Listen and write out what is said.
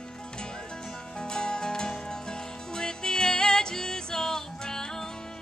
With the edges all brown.